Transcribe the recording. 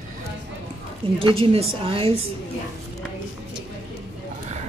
Indigenous Eyes.